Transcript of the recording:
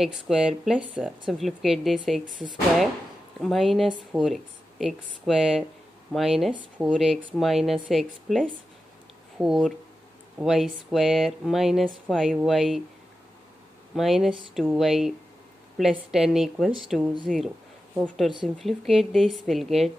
X square plus, simplificate this, x square minus 4x, x square minus 4x minus x plus 4 y square minus 5y minus 2y plus 10 equals to 0. After simplificate this, we'll get.